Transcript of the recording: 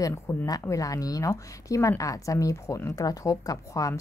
อนคุณณเวลานี้เนาะที่มันอาจจะมีผลกระทบกับความ